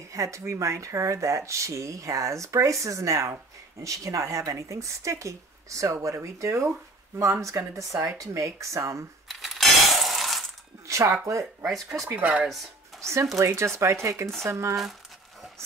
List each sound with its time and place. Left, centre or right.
0.1 s speech: right
9.3 s coin: centre
10.9 s a sound: right
11.6 s speech: centre
12.2 s speech: centre
13.0 s speech: right